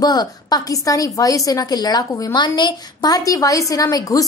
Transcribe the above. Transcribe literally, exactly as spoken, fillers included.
सुबह पाकिस्तानी वायुसेना के लड़ाकू विमान ने भारतीय वायुसेना में घुस।